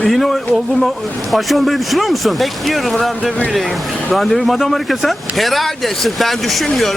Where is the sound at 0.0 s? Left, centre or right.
Centre.